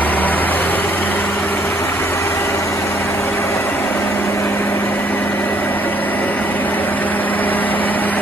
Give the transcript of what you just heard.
(no speech)